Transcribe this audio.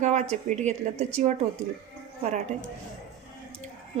गव्हाचे पीठ घेतलं तर चिवट होतील पराठे.